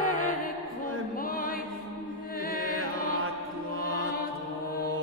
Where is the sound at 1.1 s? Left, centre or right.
Left.